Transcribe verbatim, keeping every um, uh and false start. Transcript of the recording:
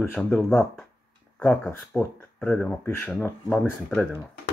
Odličan build up, kakav spot, predivno piše, no, ma mislim predivno.